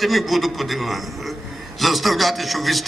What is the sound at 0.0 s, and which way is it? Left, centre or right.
A man's voice, centre.